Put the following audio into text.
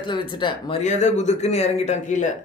வச்சுட்டேன். மரியாதை குதுக்குன்னு இறங்கிட்டான் கீழே.